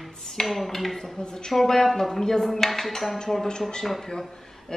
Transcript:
Yoğurdumuz da hazır. Çorba yapmadım. Yazın gerçekten çorba çok şey yapıyor.